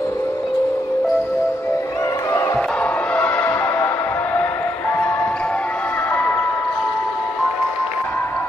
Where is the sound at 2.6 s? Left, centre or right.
Left.